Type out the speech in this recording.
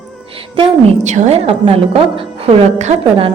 তেওঁ নিশ্চয় আপোনালোকক সুৰক্ষা প্ৰদান।